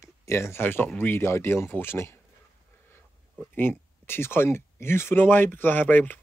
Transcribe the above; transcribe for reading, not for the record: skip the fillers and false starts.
Yeah, so it's not really ideal, unfortunately. I mean, it is quite useful in a way because I have been able to